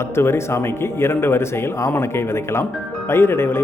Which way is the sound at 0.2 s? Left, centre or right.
Left.